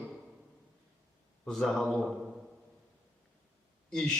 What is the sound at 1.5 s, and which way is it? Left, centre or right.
Speech, centre.